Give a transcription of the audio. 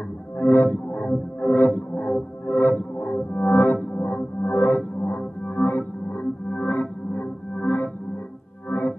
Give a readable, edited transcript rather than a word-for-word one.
(no speech)